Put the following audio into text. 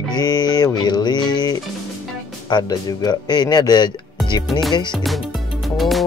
Lagi Willy ada juga. Ini ada jeep nih guys. Ini oh.